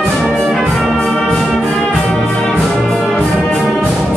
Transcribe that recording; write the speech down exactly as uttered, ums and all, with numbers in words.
(no speech)